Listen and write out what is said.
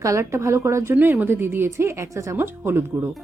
কালারটা ভালো করার জন্য এর মধ্যে দিয়ে দিয়েছি 1 চা চামচ হলুদ গুঁড়ো।